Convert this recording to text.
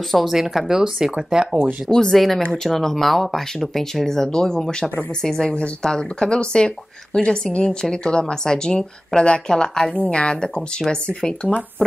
Eu só usei no cabelo seco até hoje. Usei na minha rotina normal, a parte do pente realizador, e vou mostrar pra vocês aí o resultado do cabelo seco. No dia seguinte, ali todo amassadinho, pra dar aquela alinhada, como se tivesse feito uma